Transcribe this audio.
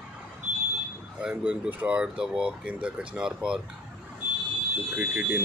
I am going to start the walk in the Kachnar Park, located in